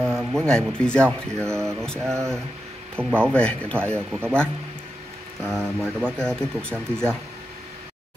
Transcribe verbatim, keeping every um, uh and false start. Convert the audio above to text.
Mỗi ngày một video thì nó sẽ thông báo về điện thoại của các bác. Và mời các bác tiếp tục xem video.